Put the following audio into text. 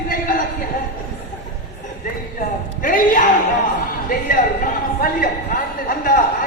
ದೈವಲಕ್ಷ್ಯ. ದೆಯ್ಯಾರು. ದೆಯ್ಯಾರು. ದೆಯ್ಯಾರು ನಮ್ಮ ಬಲಿಯ ಅಂದ.